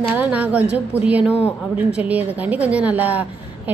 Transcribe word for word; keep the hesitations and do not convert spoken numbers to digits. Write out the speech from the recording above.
அதனால் நான் கொஞ்சம் புரியணும் அப்படின்னு சொல்லி அதுக்காண்டி கொஞ்சம் நல்லா.